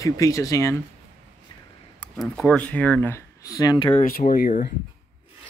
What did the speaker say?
Two pieces in. And of course, here in the center is where your